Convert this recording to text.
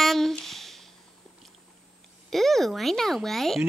Ooh, I know what.